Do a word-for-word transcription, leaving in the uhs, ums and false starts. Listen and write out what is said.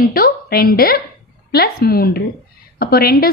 Into ரெண்டு plus மூன்று. அப்போ ரெண்டு.